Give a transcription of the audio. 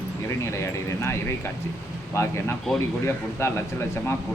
இறைநிலை அடையிறேன்னா இறை காட்சி பாக்கியம்னா கோடி கோடியாக கொடுத்தா லட்ச லட்சமாக.